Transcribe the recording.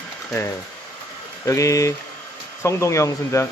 네. 여기 성동영 순장.